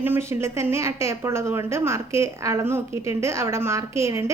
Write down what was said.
പിന്നെ മെഷീനിൽ തന്നെ ആ ടേപ്പ് ഉള്ളത് കൊണ്ട് മാർക്ക് അളന്ന് നോക്കിയിട്ടുണ്ട്, അവിടെ മാർക്ക് ചെയ്യുന്നുണ്ട്.